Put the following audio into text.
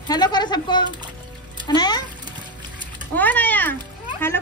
Hello करो सबको। अनाया, ओ Anaya, hello.